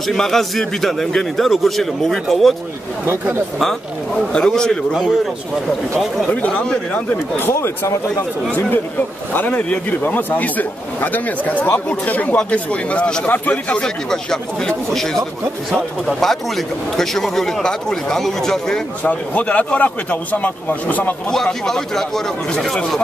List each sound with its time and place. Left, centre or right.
0.0 s a man's voice: centre
4.3 s a man's voice: centre
4.9 s a man's voice: centre
6.3 s a man's voice: centre
7.1 s speech: left
9.3 s a man's voice: left
13.8 s a man's voice: centre
19.0 s a man's voice: left
21.3 s a man's voice: centre